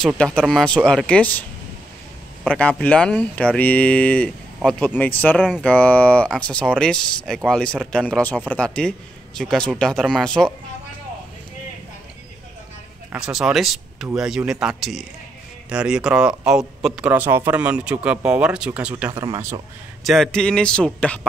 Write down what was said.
Sudah termasuk hardcase, perkabelan dari output mixer ke aksesoris, equalizer dan crossover tadi juga sudah termasuk aksesoris 2 unit tadi. Dari output crossover menuju ke power juga sudah termasuk. Jadi ini sudah.